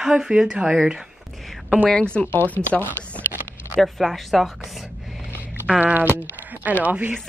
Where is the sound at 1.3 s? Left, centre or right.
Centre.